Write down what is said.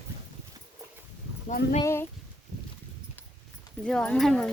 Mummy, જો અમાર.